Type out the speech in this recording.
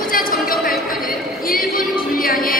후보자 전격 발표는 1분 분량의.